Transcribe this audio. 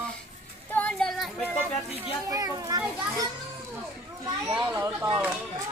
Itu ada lagi. Ya, lalu.